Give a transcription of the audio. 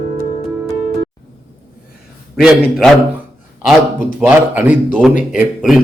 प्रिय मित्रांनो, आज बुधवार आणि 2 एप्रिल.